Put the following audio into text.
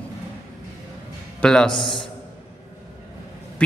Plus.